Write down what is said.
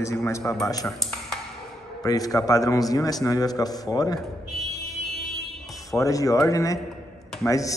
Adesivo mais pra baixo, ó. Pra ele ficar padrãozinho, né? Senão ele vai ficar fora de ordem, né? Mas